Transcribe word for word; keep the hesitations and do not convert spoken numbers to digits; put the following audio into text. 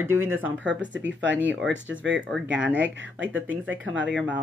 Doing this on purpose to be funny or it's just very organic, like the things that come out of your mouth.